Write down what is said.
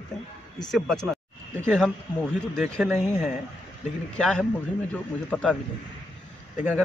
हैं, इससे बचना। देखिए, हम मूवी तो देखे नहीं हैं, लेकिन क्या है मूवी में जो मुझे पता भी नहीं है, लेकिन अगर।